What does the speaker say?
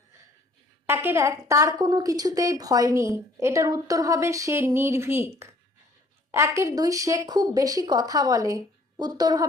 একের এক, তার কোনো কিছুতেই ভয় নেই। এটার উত্তর হবে সে নির্ভীক। একের দুই, সে খুব বেশি কথা বলে। উত্তর হবে।